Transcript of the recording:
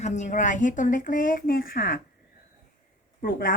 ทำอย่างไรให้ต้นเล็กๆเนี่ยค่ะ ปลูกแล้ว